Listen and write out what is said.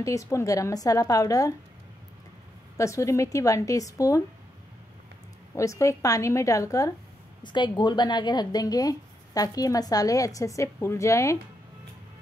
Teaspoon गरम मसाला powder, कसूरी मेथी 1 teaspoon और इसको एक पानी में डालकर इसका एक घोल बना के रख देंगे ताकि ये मसाले अच्छे से फूल जाएं।